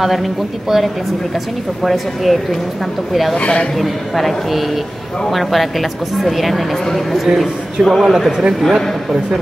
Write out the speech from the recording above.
Haber ningún tipo de reclasificación y fue por eso que tuvimos tanto cuidado para que las cosas se dieran en este mismo sentido. Es Chihuahua la tercera entidad, al parecer.